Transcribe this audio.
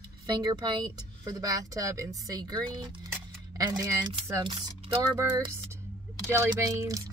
Finger paint for the bathtub in sea green. And then some Starburst jelly beans.